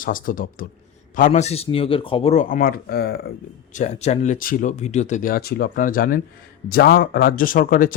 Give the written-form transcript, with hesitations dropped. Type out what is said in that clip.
স্বাস্থ্য দপ্তর। ফার্মাসিস্ট নিয়োগের খবরও আমার চ্যানেলে ছিল, ভিডিওতে দেওয়া ছিল, আপনারা জানেন। যা রাজ্য সরকারের।